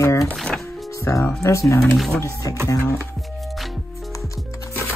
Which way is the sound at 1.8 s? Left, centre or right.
Centre.